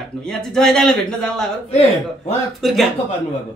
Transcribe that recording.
यहाँ चाहिँ जयदालाई भेट्न जान लाग्यो। ए, उहाँ फुर्काएको पार्नु भएको।